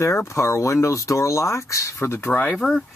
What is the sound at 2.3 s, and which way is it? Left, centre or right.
Speech, left.